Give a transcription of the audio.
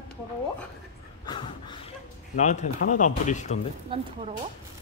더러워? 나한테는 하나도 안 뿌리시던데? 난 더러워?